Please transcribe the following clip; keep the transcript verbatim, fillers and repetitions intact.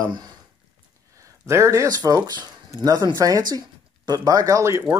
Um, there it is, folks. Nothing fancy, but by golly, it works.